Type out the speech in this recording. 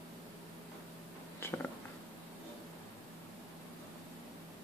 Cioè.